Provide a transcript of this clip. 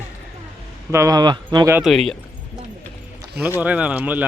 വാ വാ വാ, നമുക്കകത്ത് ഇരിക്കാം. നമ്മൾ കുറേ നാളാണ് നമ്മൾ.